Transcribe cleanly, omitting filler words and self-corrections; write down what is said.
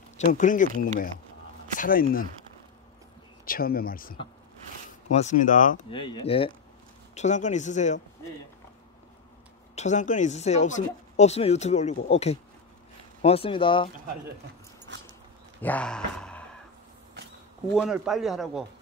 저는 그런 게 궁금해요. 살아있는 체험의 말씀. 고맙습니다. 예, 예. 예. 초상권 있으세요? 예, 예. 초상권 있으세요? 없으면 유튜브에 올리고. 오케이. 고맙습니다. 아, 예. 야, 구원을 빨리 하라고.